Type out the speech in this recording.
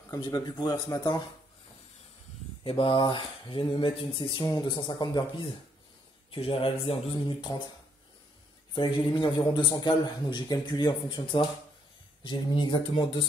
Comme j'ai pas pu courir ce matin, et bah, je viens de me mettre une session de 150 burpees que j'ai réalisée en 12 minutes 30. Il fallait que j'élimine environ 200 cales, donc j'ai calculé en fonction de ça. J'ai éliminé exactement